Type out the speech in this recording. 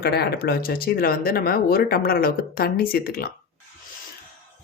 கடை அடுப்பில் வச்சாச்சு. இதில் வந்து நம்ம ஒரு டம்ளர் அளவுக்கு தண்ணி சேர்த்துக்கலாம்.